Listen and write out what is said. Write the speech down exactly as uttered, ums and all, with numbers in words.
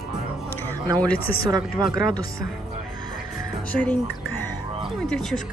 На улице сорок два градуса. Жарень какая. Ой, девчушка.